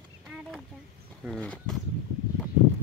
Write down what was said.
अरे।